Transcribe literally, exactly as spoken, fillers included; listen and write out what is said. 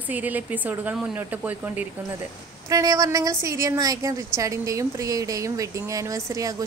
Serial എപ്പിസോഡുകൾ മുന്നോട്ട് പോയിക്കൊണ്ടിരിക്കുന്നത്. പ്രണയവർണ്ണങ്ങൾ സീരിയൽ നായകൻ റിച്ചാർഡിന്റെയും പ്രിയയുടെയും വെഡിങ് ആനിവേഴ്സറി.